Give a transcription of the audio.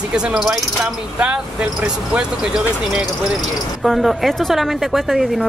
Así que se me va a ir la mitad del presupuesto que yo destiné, que fue de 10. Cuando esto solamente cuesta 19